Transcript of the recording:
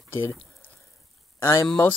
Did. I'm most